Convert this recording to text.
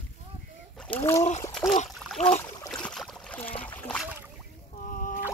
โอ้ โอ้ โอ้